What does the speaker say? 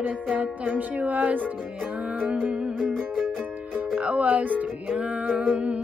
At that time she was too young. I was too young.